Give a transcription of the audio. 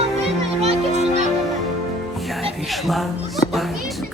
Я пішла спать.